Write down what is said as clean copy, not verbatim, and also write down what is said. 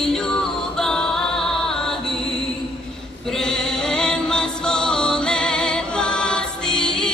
Ljubavi prema svome.